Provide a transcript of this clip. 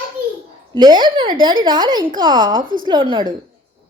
లేదు నాన్న, డాడీ రాలే, ఇంకా ఆఫీస్లో ఉన్నాడు.